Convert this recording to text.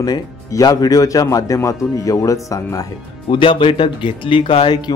नये. या व्हिडिओच्या माध्यमातून एवढंच सांगणं आहे. उद्या बैठक घेतली काय?